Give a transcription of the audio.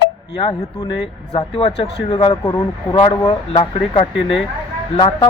या हेतूने जातीवाचक शिवीगाळ करून कुऱ्हाड व लाकडी काठीने लाथा.